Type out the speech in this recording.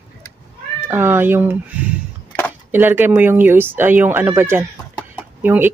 Yung ilalagay mo yung US, yung ano ba dyan? Yung